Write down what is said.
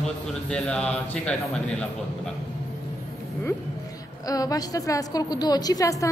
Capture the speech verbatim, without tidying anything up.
Voturi de la cei care n-au mai venit la vot până acum. Mm? Vă așteptați la scor cu două cifre, asta.